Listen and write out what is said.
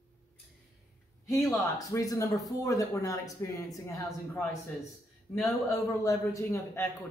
HELOCs, reason number 4 that we're not experiencing a housing crisis. No over-leveraging of equity.